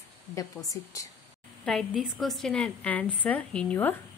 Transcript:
Deposit. Write this question and answer in your